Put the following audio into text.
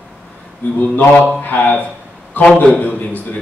We will not have condo buildings that are